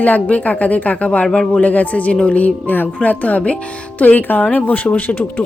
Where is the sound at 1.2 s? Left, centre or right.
Left.